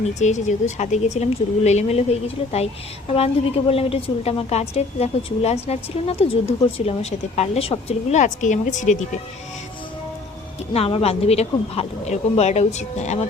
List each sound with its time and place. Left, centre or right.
0.0 s a woman's voice: left
3.7 s a woman's voice: left
10.8 s a woman's voice: left